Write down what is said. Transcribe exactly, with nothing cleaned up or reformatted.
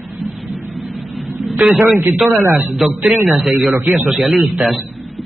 Ustedes saben que todas las doctrinas e ideologías socialistas